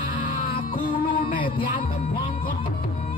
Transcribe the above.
Gulune diantem bongkok.